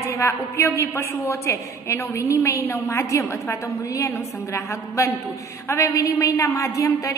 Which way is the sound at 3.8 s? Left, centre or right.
Left.